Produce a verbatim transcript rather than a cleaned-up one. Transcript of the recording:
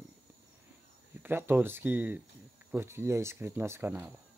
E para todos que curtem e é inscrito no nosso canal.